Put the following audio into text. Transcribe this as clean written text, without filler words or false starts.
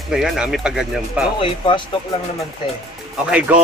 Na yan, may paganyan pa. Okay, fast talk lang naman, te. Okay, go.